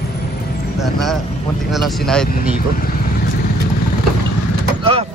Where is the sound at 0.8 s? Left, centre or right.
Centre.